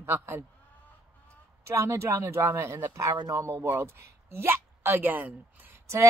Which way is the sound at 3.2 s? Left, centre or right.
Right.